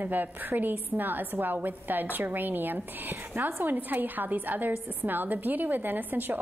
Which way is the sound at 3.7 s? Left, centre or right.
Right.